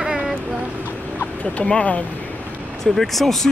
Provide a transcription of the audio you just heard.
Água. Quer tomar água. Você vê que são